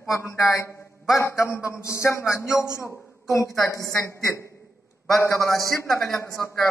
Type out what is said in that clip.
Pondai bat kam bam syam la nyok su kum kita ki sengtit bat kabala ship na kaliang ke sarkar.